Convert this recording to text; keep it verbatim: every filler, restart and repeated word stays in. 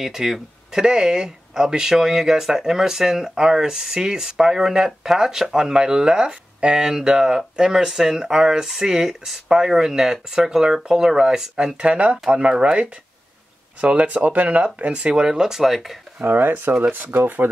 YouTube. Today, I'll be showing you guys the Emerson R C Spironet patch on my left and the Emerson R C Spironet circular polarized antenna on my right. So let's open it up and see what it looks like. Alright, so let's go for the